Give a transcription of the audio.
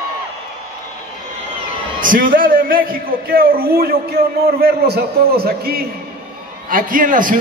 Ciudad de México, qué orgullo, qué honor verlos a todos aquí, aquí en la ciudad.